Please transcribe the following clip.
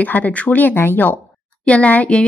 她的初恋男友。原来圆。